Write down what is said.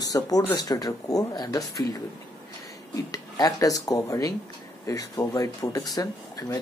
Support the stator core and the field winding. It acts as covering, it provides protection and